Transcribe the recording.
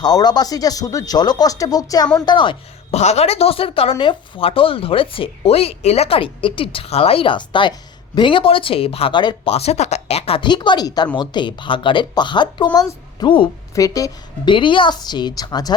হাওড়াবাসী যে শুধু জলকষ্টে ভুগছে এমনটা নয়, ভাগাড়ে ধসের কারণে ফাটল ধরেছে ওই এলাকারই একটি ঢালাই রাস্তায়। ভেঙে পড়েছে ভাগাড়ের পাশে থাকা একাধিক বাড়ি। তার মধ্যে ভাগাড়ের পাহাড় প্রমাণ রূপ ফেটে বেরিয়ে আসছে ঝাঁঝালো।